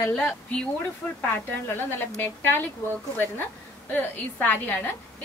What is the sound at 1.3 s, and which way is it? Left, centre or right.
A woman's voice, left.